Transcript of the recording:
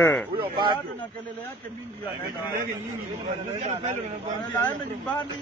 Huyo bado. Na kelele yake mingi anaenda. Aende nyumbani.